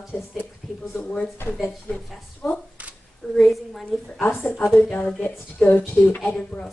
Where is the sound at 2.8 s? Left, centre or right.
Right.